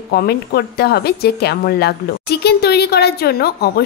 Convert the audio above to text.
Comment করতে হবে যে কেমন লাগলো। চিকেন তৈরি করার জন্য অবশ্যই।